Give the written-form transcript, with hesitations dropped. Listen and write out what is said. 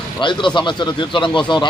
రైతుల సమస్యలు తీర్చడం కోసం.